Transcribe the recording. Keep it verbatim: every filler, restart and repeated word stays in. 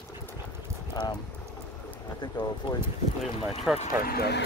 Um, I think I'll avoid leaving my truck parked out.